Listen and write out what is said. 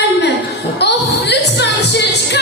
Gelme. Of, lütfen dışarı çıkar.